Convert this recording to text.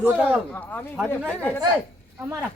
જોતા સાચું નહીં ને? અમારા.